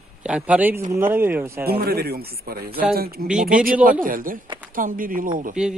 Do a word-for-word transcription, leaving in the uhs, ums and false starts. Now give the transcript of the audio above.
Yani parayı biz bunlara veriyoruz herhalde. Bunlara veriyormuşuz parayı. Zaten bir, bir yıl oldu. Geldi. Tam bir yıl oldu. Bir.